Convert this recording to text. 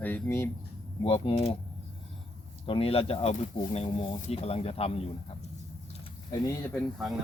มีบวบงู ตรงนี้เราจะเอาไปปลูกในอุโมงค์ที่กำลังจะทำอยู่นะครับ ไอ้นี้จะเป็นถัง